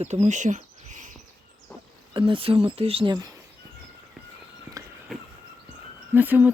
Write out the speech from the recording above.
Тому що на цьому тижні.